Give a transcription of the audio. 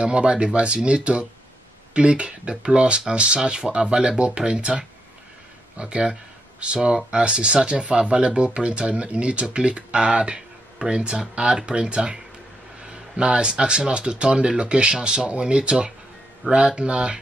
Mobile device, you need to click the plus and search for available printer. Okay, so as you're searching for available printer, you need to click add printer, add printer. Now it's asking us to turn the location, so we need to right now.